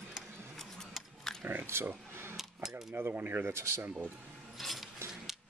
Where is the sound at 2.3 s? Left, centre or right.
Centre.